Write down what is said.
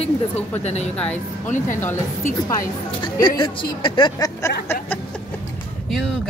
Taking this home for dinner, you guys. Only $10, 6 pies. Very cheap. You.